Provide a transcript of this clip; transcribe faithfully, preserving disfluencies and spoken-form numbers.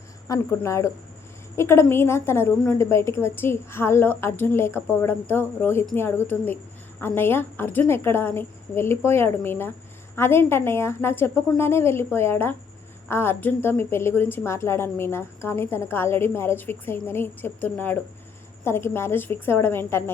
అనుకున్నాడు. ఇక్కడ మీనా తన రూమ్ నుండి బయటికి వచ్చి హాల్లో అర్జున్ లేకపోవడంతో రోహిత్ని అడుగుతుంది, అన్నయ్య అర్జున్ ఎక్కడా అని. వెళ్ళిపోయాడు మీనా. అదేంటన్నయ్య నాకు చెప్పకుండానే వెళ్ళిపోయాడా? ఆ అర్జున్తో మీ పెళ్లి గురించి మాట్లాడాను మీనా, కానీ తనకు already marriage fix అయిందని చెప్తున్నాడు. తనకి మ్యారేజ్ ఫిక్స్ అవ్వడం ఏంటన్నయ్య?